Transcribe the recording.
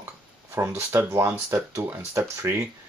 From the step 1, step 2 and step 3.